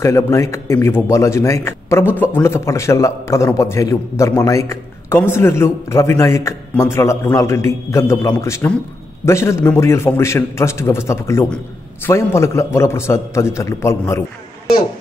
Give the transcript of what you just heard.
కైలబ్ Naik, MEO Balaji Naik, ప్రభుత్వ ఉన్నత పాఠశాలల ప్రధానోపాధ్యాయులు ధర్మానాయక్, కౌన్సిలర్లు రవి నాయక్, మంత్రాల రుణాల్ రెడ్డి, గంధం Ramakrishnam, Dashrath memorial foundation trust వ్యవస్థాపకులు స్వయం పాలకుల వరప్రసాద్ తదితరులు పాల్గొన్నారు.